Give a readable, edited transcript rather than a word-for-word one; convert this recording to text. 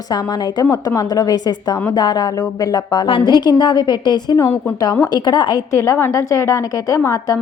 సామాన్ అయితే మొత్తం అందులో వేసేస్తాము. దారాలు, బెల్లప్పాలు పందిరి కింద అవి పెట్టేసి నోముకుంటాము. ఇక్కడ అయితే ఇలా వంటలు చేయడానికైతే మా అత్తమ్మ.